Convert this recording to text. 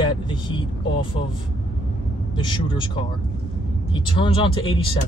Get the heat off of the shooter's car. He turns onto 87.